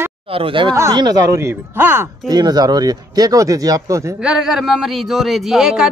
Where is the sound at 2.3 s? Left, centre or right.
Right.